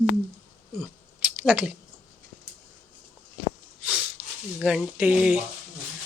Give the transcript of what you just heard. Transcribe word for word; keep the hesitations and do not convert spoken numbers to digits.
Luckily ಗಂಟೆ.